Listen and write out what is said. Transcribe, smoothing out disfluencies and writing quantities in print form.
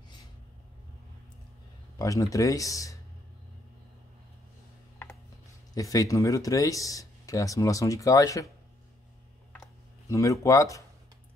Página 3. Efeito número 3, que é a simulação de caixa. Número 4.